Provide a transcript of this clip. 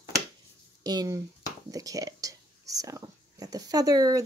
in the kit. So got the feather.